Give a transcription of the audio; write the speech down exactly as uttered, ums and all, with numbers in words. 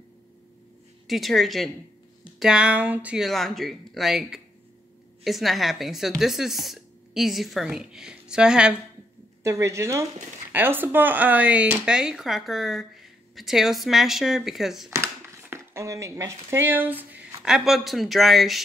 detergent down to your laundry. Like, it's not happening. So this is easy for me. So I have the original. I also bought a Betty Crocker potato smasher because I'm gonna make mashed potatoes. I bought some dryer sheets.